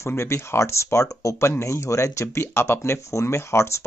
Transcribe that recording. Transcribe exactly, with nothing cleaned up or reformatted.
Phone में भी hotspot open नहीं हो रहा है। जब भी आप अपने फोन में हॉटस्पॉट।